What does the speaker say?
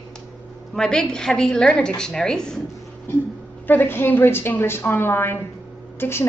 My big heavy learner dictionaries for the Cambridge English Online Dictionary.